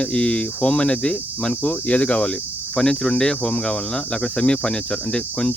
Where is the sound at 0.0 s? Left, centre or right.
Centre.